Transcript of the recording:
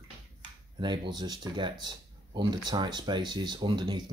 Enables us to get under tight spaces, underneath